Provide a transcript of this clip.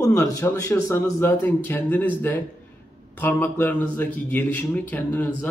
Bunları çalışırsanız zaten kendiniz de parmaklarınızdaki gelişimi kendiniz.